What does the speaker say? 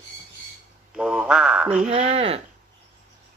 15 15